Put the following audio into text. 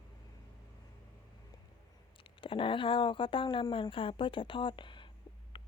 จากนั้นนะคะเราก็ตั้งน้ำมันค่ะ เพื่อจะทอด